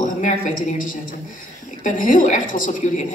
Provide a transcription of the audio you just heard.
Merk weten neer te zetten. Ik ben heel erg trots op jullie.